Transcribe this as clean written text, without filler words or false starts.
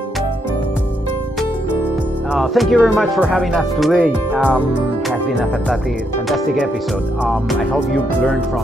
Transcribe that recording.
Thank you very much for having us today. Has been a fantastic, fantastic episode. I hope you've learned from